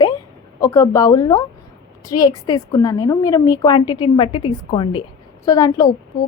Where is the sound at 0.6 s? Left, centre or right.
Centre.